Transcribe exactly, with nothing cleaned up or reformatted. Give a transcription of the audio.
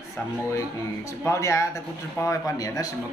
Sao môi chỉ bao đi à, ta cũng chỉ bao bao年，但是嘛。